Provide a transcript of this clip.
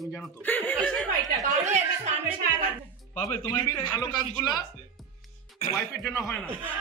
তুমি জানো তো। পাবে তোমার পৃথিবীর ভালো কাজগুলা ওয়াইফের জন্য হয় না।